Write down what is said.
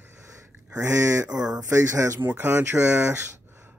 Her hand or her face has more contrast.